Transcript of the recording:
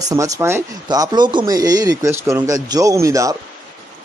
समझ पाएँ। तो आप लोगों को मैं यही रिक्वेस्ट करूंगा, जो उम्मीदवार।